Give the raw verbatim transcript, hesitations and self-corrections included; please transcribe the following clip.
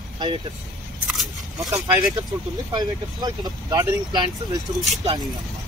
Five acres మొత్తం five acres ఉంటుంది. Five ఎకర్స్లో ఇక్కడ gardening plants, vegetables planning అన్నమాట.